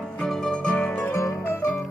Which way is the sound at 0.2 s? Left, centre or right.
Centre.